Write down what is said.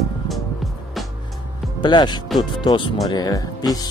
Пляж тут в Тосмуре.